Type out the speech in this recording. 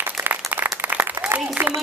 Thank you so much.